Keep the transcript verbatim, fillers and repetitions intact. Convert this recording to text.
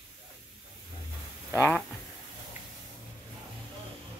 Đó.